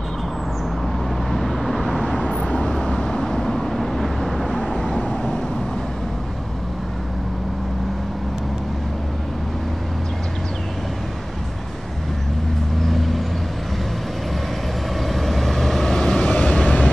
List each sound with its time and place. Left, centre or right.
1.3 s vehicle: centre
2.5 s vehicle: left; by 4.8 s centre
12.8 s vehicle: centre
15.0 s vehicle: centre
16.3 s vehicle: left